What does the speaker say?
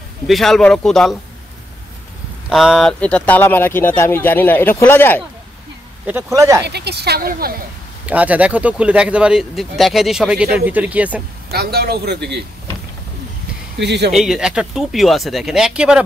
বিশাল বড় কোদাল। আর এটা তালা মারা কিনা তা আমি জানি না। এটা খোলা যায়? এটা খোলা যায়? এটাকে শাবল বলে। আচ্ছা দেখো তো, খুলে দেখাতে পারি, দেখাই দিই সবাইকে এটার ভিতরে কি আছে। টান দাও না উপরের দিকে। এই একটা টুপিও আছে দেখেন, একেবারে।